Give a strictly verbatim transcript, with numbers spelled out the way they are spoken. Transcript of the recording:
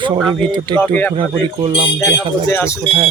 শহরের ভিতরটা একটু ঘোরাঘুরি করলাম, দেখা যাক যে কোথায়।